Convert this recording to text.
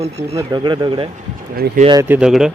पण पूर्ण दगड दगड आहे आणि हे आहे ते दगड.